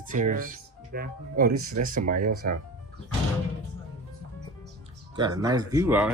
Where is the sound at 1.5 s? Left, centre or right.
Right.